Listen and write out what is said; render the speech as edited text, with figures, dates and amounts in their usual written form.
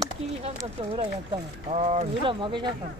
キリさんと裏やったの。裏負けちゃったの。